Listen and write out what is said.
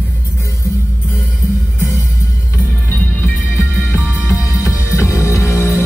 (no speech)